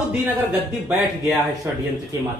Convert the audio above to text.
अगर गद्दी बैठ गया है षड्यंत्र के माध्यम।